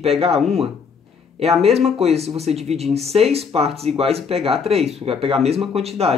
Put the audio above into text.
Pegar uma, é a mesma coisa se você dividir em 6 partes iguais e pegar 3. Você vai pegar a mesma quantidade.